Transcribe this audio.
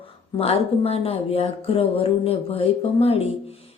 માર્ગમાંના વ્યાઘ્ર વરુને ભય પમાડી.